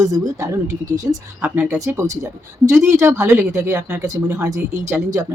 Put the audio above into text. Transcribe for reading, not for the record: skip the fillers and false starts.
দেবো, তারও নোটিফিকেশনস আপনার কাছে পৌঁছে যাবে। যদি এটা ভালো লেগে থাকে, আপনার কাছে মনে হয় যে এই চ্যালেঞ্জে আপনার